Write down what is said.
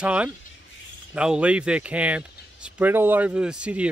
Time, they'll leave their camp, spread all over the city.